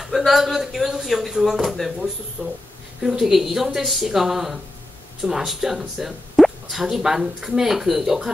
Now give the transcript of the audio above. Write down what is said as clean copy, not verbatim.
왜 나는 그래도 김현석 씨 연기 좋았는데 멋있었어. 그리고 되게 이정재 씨가 좀 아쉽지 않았어요? 자기만큼의 그 역할.